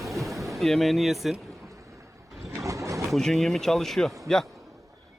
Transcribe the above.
Yemeğini yesin. Kuşun yemi çalışıyor. Gel.